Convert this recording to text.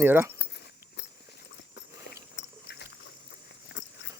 Iara.